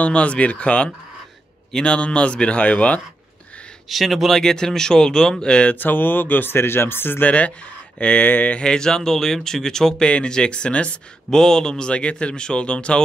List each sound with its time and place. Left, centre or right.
0.0 s speech: left
1.9 s speech: left
3.9 s speech: centre
4.4 s speech: centre
5.7 s speech: left
7.2 s speech: left
8.5 s speech: centre
10.0 s speech: left
11.2 s speech: centre
11.9 s speech: left